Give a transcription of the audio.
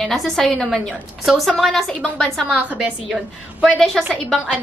Nasa sayo naman yon. So, sa mga nasa ibang bansa, mga kabesi, yun, pwede siya sa ibang